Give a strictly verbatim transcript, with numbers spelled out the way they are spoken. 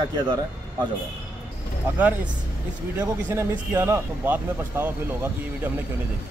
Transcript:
किया जा रहा है। आ जाओ। अगर इस इस वीडियो को किसी ने मिस किया ना तो बाद में पछतावा फील होगा कि ये वीडियो हमने क्यों नहीं देखी।